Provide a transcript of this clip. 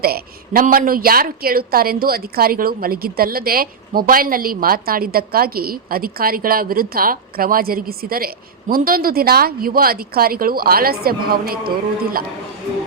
ನಮ್ಮನ್ನು ಯಾರು ಕೇಳುತ್ತಾರೆಂದು ಅಧಿಕಾರಿಗಳು ಮಲಗಿದ್ದಲ್ಲದೆ ಮೊಬೈಲ್ನಲ್ಲಿ ಮಾತನಾಡಿದ್ದಕ್ಕಾಗಿ ಅಧಿಕಾರಿಗಳ ವಿರುದ್ಧ ಕ್ರಮ ಜರುಗಿಸಿದರೆ ಮುಂದೊಂದು ದಿನ ಯುವ ಅಧಿಕಾರಿಗಳು ಆಲಸ್ಯ ಭಾವನೆ ತೋರುವುದಿಲ್ಲ.